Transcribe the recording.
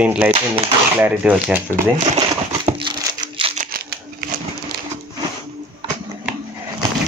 దీంట్లో అయితే మీకు క్లారిటీ వచ్చేస్తుంది.